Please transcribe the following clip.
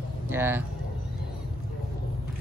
Dạ.